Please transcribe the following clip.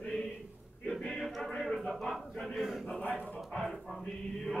Give me a career as a buccaneer and the life of a pirate for me.